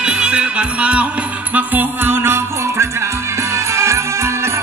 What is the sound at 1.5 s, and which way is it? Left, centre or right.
Music, right.